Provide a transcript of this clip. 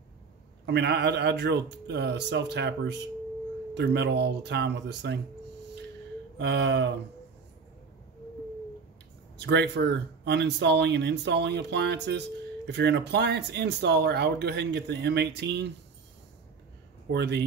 I mean, I drill self-tappers through metal all the time with this thing. It's great for uninstalling and installing appliances. If you're an appliance installer, I would go ahead and get the M18 or the